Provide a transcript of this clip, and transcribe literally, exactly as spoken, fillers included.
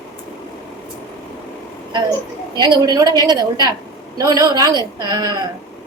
ಹೆಂಗ ಉಲ್ಟಾ ನೋಡ, ಹೆಂಗದ ಉಲ್ಟಾ? No no, wrong. ಹಾ.